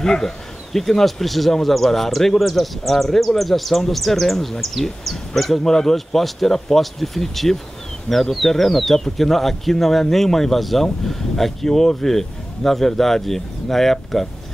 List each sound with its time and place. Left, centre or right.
0.0 s speech: centre